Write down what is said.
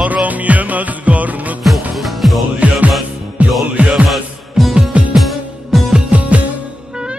Haram yemez, karnı toktur, yol yemez, yol yemez.